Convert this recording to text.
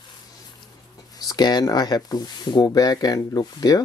Scan, I have to go back and look there.